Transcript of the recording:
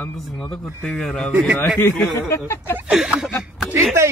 तो सुना तो कुत्ते भी हरामी भाई।